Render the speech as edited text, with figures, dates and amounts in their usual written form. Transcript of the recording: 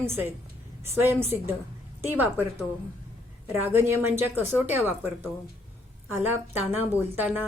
आहेत स्वयंसिद्ध, ती वापरतो. रागनियमांच्या कसोट्या वापरतो. आलाप ताना बोलताना.